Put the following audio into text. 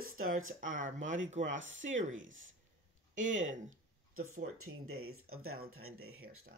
This starts our Mardi Gras series in the 14 days of Valentine's Day hairstyle.